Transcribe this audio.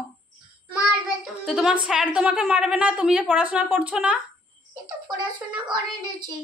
মারবে তুমি। তো তোমার স্যার তোমাকে মারবে না তুমি যে পড়াশোনা করছো না? এই তো পড়াশোনা করে দিচ্ছি।